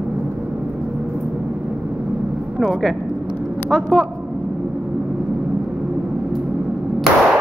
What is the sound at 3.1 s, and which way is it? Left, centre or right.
Vehicle, centre.